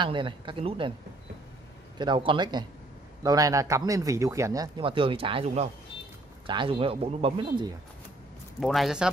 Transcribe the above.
Đây này, các cái nút này, cái đầu connect này, đầu này là cắm lên vỉ điều khiển nhé, nhưng mà thường thì chả ai dùng đâu, chả ai dùng cái bộ nút bấm làm gì cả. Bộ này sẽ.